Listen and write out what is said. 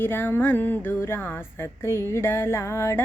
మందు రాస క్రీడలాడ.